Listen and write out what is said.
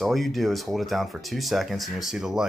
All you do is hold it down for 2 seconds and you'll see the light.